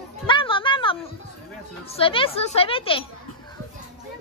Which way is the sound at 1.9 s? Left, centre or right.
Left.